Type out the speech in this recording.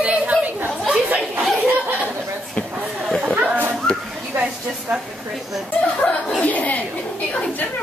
She's like, You guys just got the crit. Yeah.